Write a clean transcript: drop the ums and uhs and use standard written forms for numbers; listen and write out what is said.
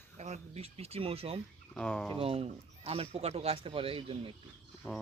এখন বৃষ্টির মৌসুম এবং আমের পোকা টোকা আসতে পারে, এই জন্য একটু।